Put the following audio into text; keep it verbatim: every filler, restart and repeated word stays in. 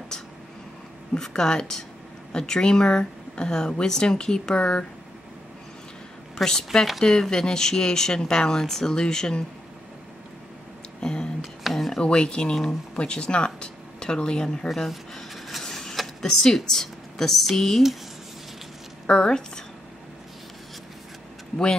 We've got a dreamer, a wisdom keeper, perspective, initiation, balance, illusion, and then awakening, which is not totally unheard of. The suits, the sea, earth, wind,